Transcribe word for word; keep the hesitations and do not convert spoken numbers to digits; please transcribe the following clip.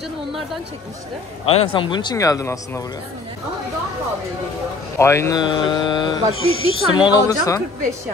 Canım onlardan çekmişti. Aynen, sen bunun için geldin aslında buraya. Ama bu daha pahalıya geliyor. Aynı. Bak bir, bir tane small alacağım alırsan kırk beş.